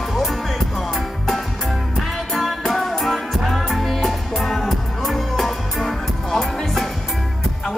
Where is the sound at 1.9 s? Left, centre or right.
Centre.